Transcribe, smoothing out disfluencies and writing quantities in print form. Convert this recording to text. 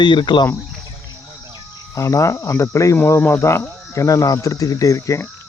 இருக்கலாம். ஆனால் அந்த பிழை மூலமாக தான் என்னை நான் திருத்திக்கிட்டே இருக்கேன்.